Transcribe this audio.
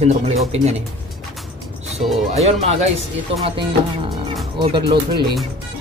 Normally open yan eh. So ayun mga guys, itong ating overload relay.